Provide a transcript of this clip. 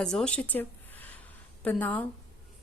Зошитів, пенал.